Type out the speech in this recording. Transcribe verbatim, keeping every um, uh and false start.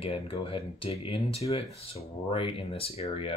Again, go ahead and dig into it. So right in this area.